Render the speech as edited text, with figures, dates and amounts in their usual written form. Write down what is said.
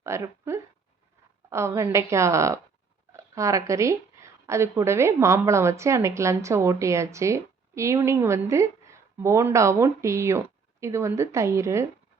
பருப்பு, வெண்டைக்காய் காரக்கறி, அது கூடவே மாம்பழம் வச்சு அன்றைக்கி லஞ்சை ஓட்டியாச்சு. ஈவினிங் வந்து போண்டாவும் டீயும். இது வந்து தயிர்.